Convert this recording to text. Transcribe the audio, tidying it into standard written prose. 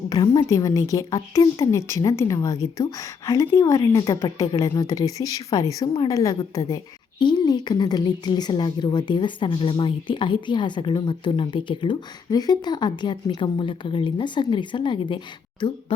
ಬ್ರಹ್ಮದೇವನಿಗೆ ಅತ್ಯಂತ ನೆಚ್ಚಿನ ದಿನವಾಗಿದ್ದು, ಹಳದಿ ವರ್ಣದ ಬಟ್ಟೆಗಳನ್ನು ಧರಿಸಿ ಶಿಫಾರಸು ಮಾಡಲಾಗುತ್ತದೆ. ಈ ಲೇಖನದಲ್ಲಿ ತಿಳಿಸಲಾಗಿರುವ ದೇವಸ್ಥಾನಗಳ ಮಾಹಿತಿ, ಇತಿಹಾಸಗಳು ಮತ್ತು ನಂಬಿಕೆಗಳು ವಿವಿಧ ಆಧ್ಯಾತ್ಮಿಕ ಮೂಲಗಳಿಂದ ಸಂಗ್ರಹಿಸಲಾಗಿದೆ ಮತ್ತು.